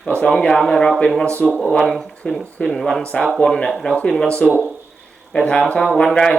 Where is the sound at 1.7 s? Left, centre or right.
Centre.